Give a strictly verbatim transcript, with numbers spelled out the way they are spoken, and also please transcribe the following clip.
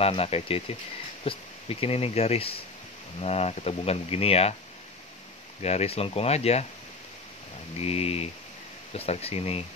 Nah, kayak C C. Terus bikin ini garis. Nah, kita hubungkan begini ya. Garis lengkung aja. Lagi. Terus tarik sini.